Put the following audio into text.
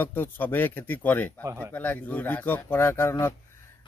তো চবেই খেতি কৰে, পেলাই জৈৱিক কৰাৰ কাৰণত।